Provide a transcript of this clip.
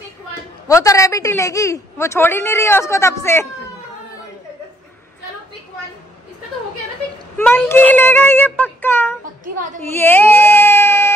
वो तो रैबिट ही लेगी, वो छोड़ ही नहीं रही है उसको तब से। चलो पिक वन, इसका तो हो गया ना पिक। मंकी लेगा ये पक्का। पक्की बात है। ये।